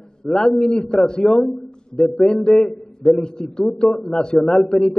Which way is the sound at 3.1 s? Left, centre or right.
Centre.